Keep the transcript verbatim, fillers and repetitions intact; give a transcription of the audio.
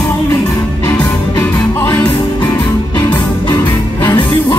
On me. Oh, yeah. And if you want.